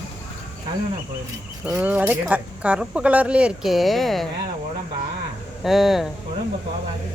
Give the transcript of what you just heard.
கழுவுனா போயிடும். ம், அதே கருப்பு கலர்லேயே இருக்கே. மேலே உடம்பா? ஆ. உடம்பு போகாது.